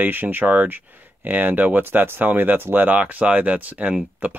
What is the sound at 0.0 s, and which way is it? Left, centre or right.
Speech, right.